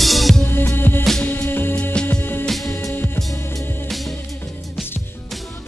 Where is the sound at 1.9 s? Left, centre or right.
Centre.